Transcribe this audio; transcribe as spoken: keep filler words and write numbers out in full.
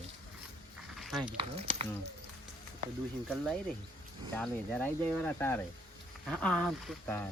સાઠ રૂપિયા. હમ. તો ડોશીને કલ્લાઈ રહી. ચાલીસ હજાર આવી જાય વાળા તારે. હા હા. તારે.